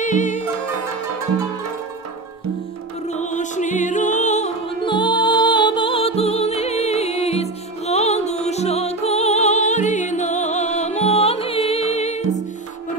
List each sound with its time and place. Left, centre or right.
0.0 s music: left
3.1 s music: centre